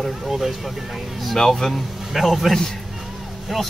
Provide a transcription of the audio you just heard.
All those fucking names. Melvin. Melvin. They're all